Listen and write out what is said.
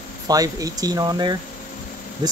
518 on there. This